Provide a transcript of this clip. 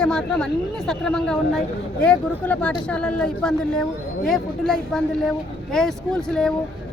మాత్రం అన్ని సక్రమంగా ఉన్నాయి. ఏ గురుకుల పాఠశాలల్లో ఇబ్బందులు లేవు, ఏ ఫుడ్లో ఇబ్బందులు లేవు, ఏ స్కూల్స్ లేవు.